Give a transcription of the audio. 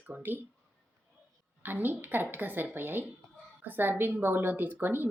అన్నీ కరెక్ట్గా సరిపోయాయి. ఒక సర్వింగ్ బౌల్లో తీసుకొని.